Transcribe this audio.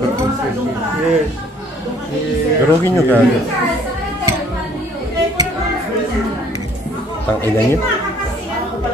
Durugin nyo, gago. Tang ina nyo.